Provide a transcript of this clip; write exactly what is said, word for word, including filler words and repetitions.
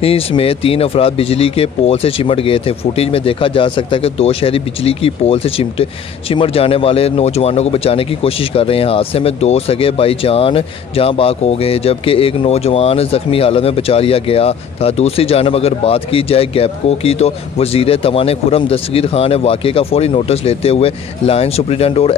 इसमें तीन अफराद बिजली के पोल से चिमट गए थे। फुटेज में देखा जा सकता है कि दो शहरी बिजली की पोल से चिमटे चिमट जाने वाले नौजवानों को बचाने की कोशिश कर रहे हैं। हादसे में दो सगे भाईजान जाँ बहक हो गए, जबकि एक नौजवान ज़ख्मी हालत में बचा लिया गया था। दूसरी जानिब अगर बात की जाए गैपको की, तो वज़ीर तवानाई खुर्रम दस्तगीर खान ने वाक़े का फौरी नोटिस लेते हुए लाइन सुप्रिटेंडेंट और।